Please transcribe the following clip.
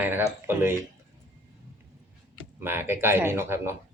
นะครับ ก็เลย มาใกล้ๆนี่เนาะครับเนาะ